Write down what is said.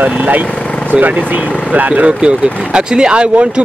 Life strategy planner. Okay. Actually, I want to